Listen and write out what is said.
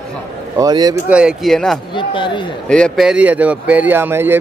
और ये भी तो एक ही है ना? ये पेरी है। ये पेरी है, देखो पेरी आम है। ये।